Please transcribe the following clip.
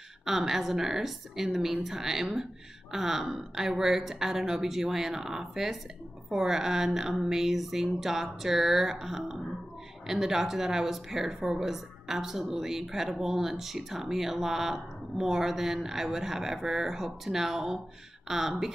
As a nurse in the meantime. I worked at an OBGYN office for an amazing doctor, and the doctor that I was paired for was absolutely incredible, and she taught me a lot more than I would have ever hoped to know.